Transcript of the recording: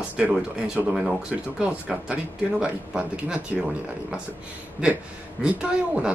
ステロイド、炎症止めのお薬とかを使ったりっていうのが一般的な治療になります。で、似たような